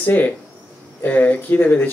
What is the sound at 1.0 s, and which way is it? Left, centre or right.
Speech, left.